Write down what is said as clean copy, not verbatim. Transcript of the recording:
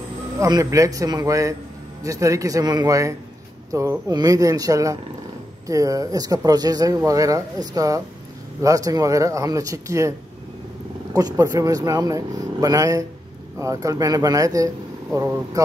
हमने ब्लैक से मंगवाए, जिस तरीके से मंगवाए, तो उम्मीद है इंशाल्लाह कि इसका प्रोसेसिंग वगैरह, इसका लास्टिंग वगैरह हमने चेक की है। कुछ परफ्यूम इसमें हमने बनाए, कल मैंने बनाए थे और।